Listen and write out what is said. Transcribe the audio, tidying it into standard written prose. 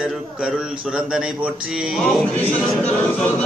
கருள் சுரந்தனை போற்றி.